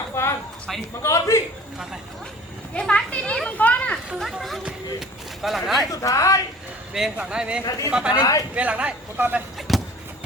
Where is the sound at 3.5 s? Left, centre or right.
Left.